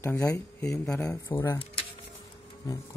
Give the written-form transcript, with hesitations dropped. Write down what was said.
Trang giấy khi chúng ta đã phô ra.